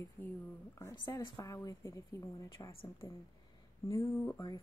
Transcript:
If you aren't satisfied with it, if you want to try something new, or if